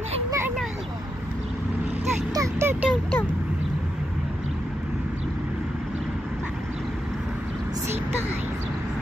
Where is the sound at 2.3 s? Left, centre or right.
Right.